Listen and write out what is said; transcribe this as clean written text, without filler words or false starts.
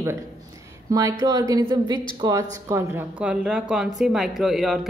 Micro organism which cause cholera, cholera कौन से micro